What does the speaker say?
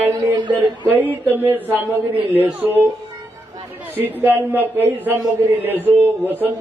ની અંદર કઈ તમે સામગ્રી લેશો, શીતકાલમાં કઈ સામગ્રી લેશો, વસંત.